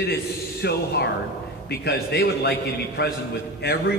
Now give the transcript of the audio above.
It is so hard because they would like you to be present with every